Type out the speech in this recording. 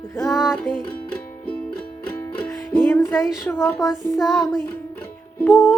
Гати. Їм зайшло по самий.